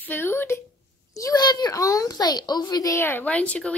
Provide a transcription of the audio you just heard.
Food? You have your own plate over there. Why don't you go